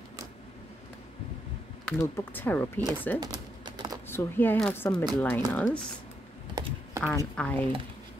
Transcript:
Notebook Therapy, is it? So here I have some Mildliners, and I